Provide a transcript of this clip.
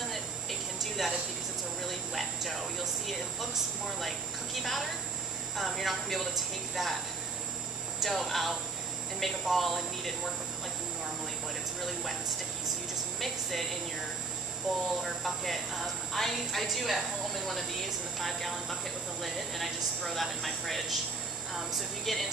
That it can do that is because it's a really wet dough. You'll see it looks more like cookie batter. You're not going to be able to take that dough out and make a ball and knead it and work with it like you normally would. It's really wet and sticky, so you just mix it in your bowl or bucket. I do at home in one of these, in the 5-gallon bucket with a lid, and I just throw that in my fridge. So if you get into